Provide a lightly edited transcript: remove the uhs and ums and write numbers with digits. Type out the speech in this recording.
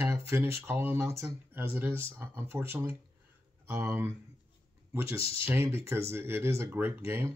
Can't finish Call of the Mountain as it is, unfortunately, which is a shame because it is a great game.